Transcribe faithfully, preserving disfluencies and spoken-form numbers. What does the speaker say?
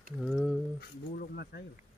เออ บูลงมาใช้